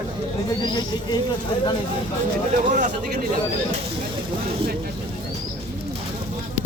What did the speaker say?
এইগুলো।